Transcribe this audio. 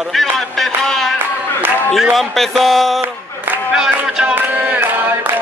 Y va a empezar. Y va a empezar la lucha obrera.